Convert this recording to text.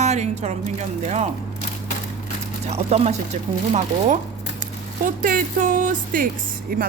링처럼 생겼는데요. 자, 어떤 맛일지 궁금하고, potato sticks 이 맛.